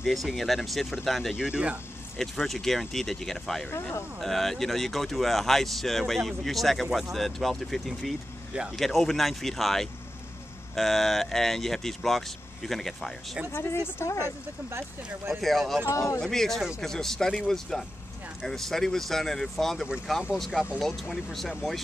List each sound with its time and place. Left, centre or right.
0.0 s speech: centre
1.3 s speech: centre
2.1 s speech: centre
13.5 s speech: left
15.2 s speech: centre